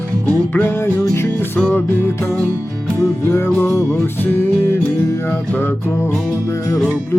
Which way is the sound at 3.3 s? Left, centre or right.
Left.